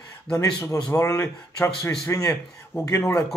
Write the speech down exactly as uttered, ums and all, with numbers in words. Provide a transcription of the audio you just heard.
da nisu dozvolili, čak su i svinje uginule.